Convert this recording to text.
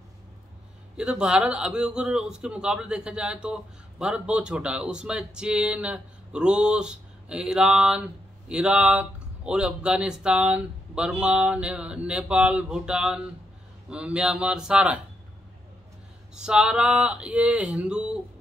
ये तो भारत अभी अगर उसके मुकाबले देखा जाए तो भारत बहुत छोटा है। उसमें चीन, रूस, ईरान, इराक और अफगानिस्तान, बर्मा, नेपाल, भूटान, म्यांमार सारा है, सारा ये हिंदू।